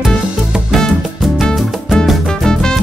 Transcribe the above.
(no speech)